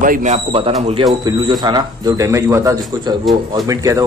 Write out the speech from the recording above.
भाई मैं आपको बताना भूल गया, वो पिल्लू जो था ना, जो डैमेज हुआ था, जिसको वो ऑर्बिट किया था, वो।